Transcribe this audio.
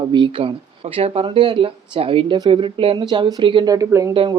വീക്കാണ്. പക്ഷേ പറഞ്ഞിട്ട് കാര്യമില്ല, ചാവിന്റെ ഫേവറേറ്റ് പ്ലെയറിന് ചാവി ഫ്രീക്വന്റ് ആയിട്ട് പ്ലേയിങ് ടൈം.